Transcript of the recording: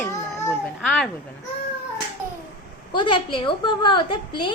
বলবে না, আর বলবে না। কোথায় প্লেন? ও বাবা, ওটা প্লেন।